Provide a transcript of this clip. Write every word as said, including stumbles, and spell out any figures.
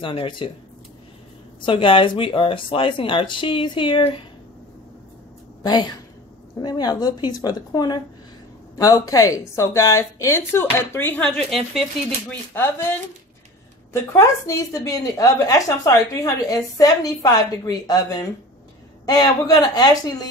On there too. So guys, we are slicing our cheese here. Bam. And then we have a little piece for the corner. Okay, so guys, into a three hundred fifty degree oven. The crust needs to be in the oven. Actually, I'm sorry, three hundred seventy-five degree oven. And we're gonna actually leave